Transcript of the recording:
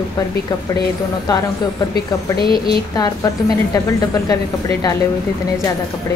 ऊपर भी कपड़े, दोनों तारों के ऊपर भी कपड़े, एक तार पर तो मैंने डबल डबल करके कपड़े डाले हुए थे, इतने ज़्यादा कपड़े।